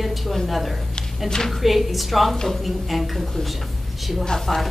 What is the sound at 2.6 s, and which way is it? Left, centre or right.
Speech, centre.